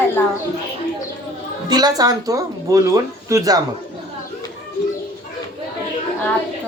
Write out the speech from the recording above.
लावा. तिलाच आणतो बोलवून, तू जा मग. आता.